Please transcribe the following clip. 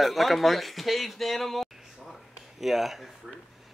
Like a monkey. Like a caged animal. Sonic. Yeah. Fruit?